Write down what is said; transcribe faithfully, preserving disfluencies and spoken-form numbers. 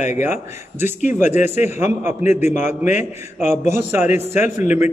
गया, जिसकी वजह से हम अपने दिमाग में बहुत सारे सेल्फ लिमिट।